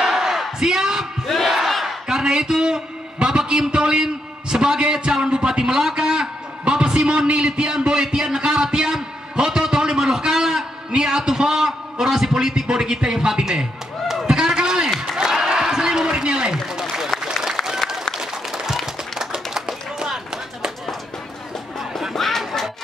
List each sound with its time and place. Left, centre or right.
0.0 s crowd: centre
1.2 s battle cry: centre
2.0 s a sound: centre
4.9 s a man's voice: centre
5.2 s a man's voice: right
14.2 s a sound: right
17.2 s applause: centre
19.1 s clapping: centre
22.1 s music: centre